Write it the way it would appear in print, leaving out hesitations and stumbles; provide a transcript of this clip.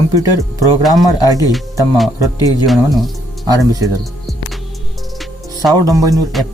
Computer programmer ಆಗಿ ತಮ್ಮ ವೃತ್ತಿ ಜೀವನವನ್ನು ಆರಂಭಿಸಿದರು. 1970.